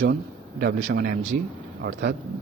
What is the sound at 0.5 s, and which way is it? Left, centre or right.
A man's voice, right.